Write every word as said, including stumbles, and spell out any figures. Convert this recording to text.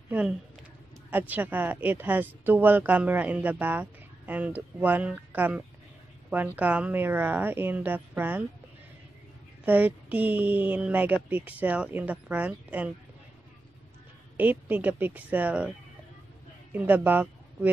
Yun. At saka, it has dual camera in the back and one cam one camera in the front. thirteen megapixel in the front and eight megapixel in the back.